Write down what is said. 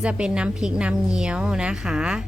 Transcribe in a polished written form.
จะเป็นน้ำพริกน้ำเงี้ยวนะคะ